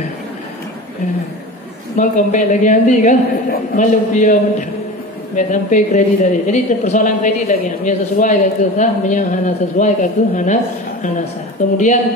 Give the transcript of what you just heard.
Mangkon bèk lagèe nyan kan? Malum piye mantong. Bèk sampai kredit tadi. Jadi, persoalan kredit lagèe nyan. Meunyoe sesuai ka keuh sah, meunyoe hana sesuai ka keuh hana sah. Kemudian,